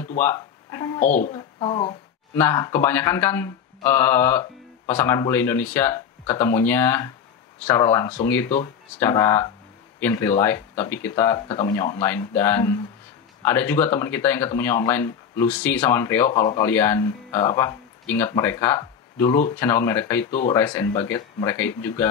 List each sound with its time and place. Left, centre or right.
0.2 s speech: centre
0.9 s speech: left
1.3 s speech: centre
2.3 s speech: centre